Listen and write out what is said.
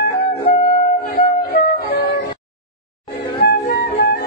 (no speech)